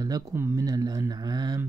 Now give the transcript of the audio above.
لكم من الأنعام.